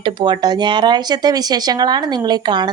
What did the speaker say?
പോകട്ടോ. ഞായറാഴ്ചത്തെ വിശേഷങ്ങളാണ് നിങ്ങളീ കാണുന്നത്.